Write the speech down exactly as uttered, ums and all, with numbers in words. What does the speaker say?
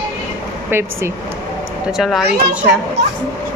Pepsi. તો ચલો, આવી ગયું છે.